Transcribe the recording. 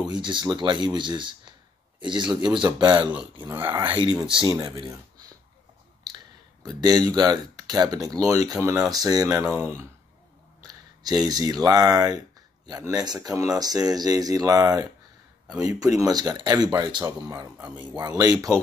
He just looked like he was just, it was a bad look. You know, I hate even seeing that video. But then you got Kaepernick lawyer coming out saying that Jay-Z lied. You got Nessa coming out saying Jay-Z lied. I mean, you pretty much got everybody talking about him. I mean, Wale posted.